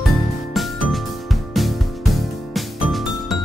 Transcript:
(no speech)